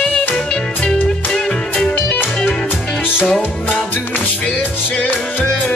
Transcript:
Są na tym świecie.